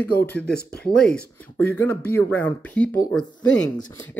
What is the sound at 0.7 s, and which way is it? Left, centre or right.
Speech, left.